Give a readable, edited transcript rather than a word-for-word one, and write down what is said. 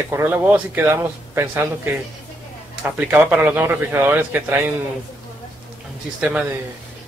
Corrió la voz y quedamos pensando que aplicaba para los nuevos refrigeradores que traen un sistema de